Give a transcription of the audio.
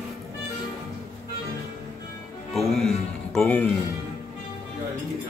Boom, boom.